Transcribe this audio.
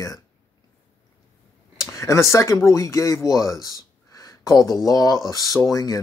And the second rule he gave was called the law of sowing and